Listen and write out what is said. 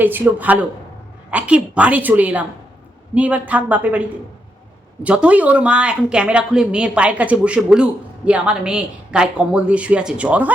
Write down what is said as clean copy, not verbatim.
ছিল ভালো, একেবারে চলে এলাম। নিয়ে এবার থাক বাপের বাড়িতে। যতই ওর মা এখন ক্যামেরা খুলে মেয়ের পায়ের কাছে বসে বলুক যে আমার মেয়ে গায়ে কম্বল দিয়ে শুয়ে আছে, জ্বর হয়।